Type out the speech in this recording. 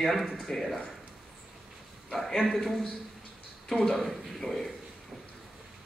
1 til 3 der. Nei, 1 til 2. 2 tar vi. Nå.